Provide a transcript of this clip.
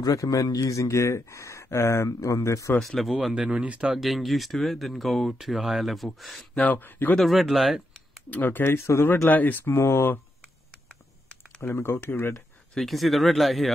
Recommend using it on the first level, and then when you start getting used to it, then go to a higher level. Now you got the red light. Okay, so the red light is more, let me go to red. So you can see the red light here.